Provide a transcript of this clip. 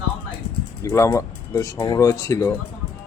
যেগুলো আমাদের সংগ্রহ ছিল।